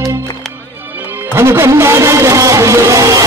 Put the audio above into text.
అనుకున్నాడంటే.